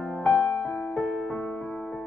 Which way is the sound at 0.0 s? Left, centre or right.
Left.